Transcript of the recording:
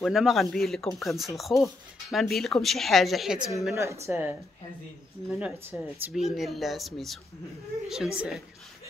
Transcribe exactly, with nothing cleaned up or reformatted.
وأنا ما غنبين لكم كنسلخوه، ما نبين لكم شي حاجة حيت ممنوع ت... ممنوع تبين سميتو شنو مساكن.